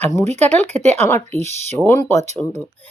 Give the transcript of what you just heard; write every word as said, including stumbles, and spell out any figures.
আর মুড়ি কাঁঠাল খেতে আমার ভীষণ পছন্দ।